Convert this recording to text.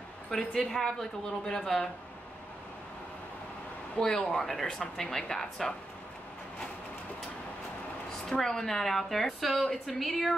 But it did have like a little bit of a oil on it or something like that. So just throwing that out there. So it's a Meteor.